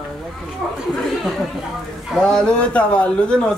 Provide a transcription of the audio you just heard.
بله، تولد.